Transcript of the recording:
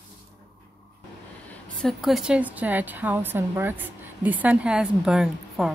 So question is that how sun works. The sun has burned for